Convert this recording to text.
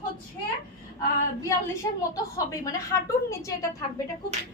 হচ্ছে 42-এর মতো হবে, মানে হাঁটুর নিচে এটা থাকবে। এটা খুব।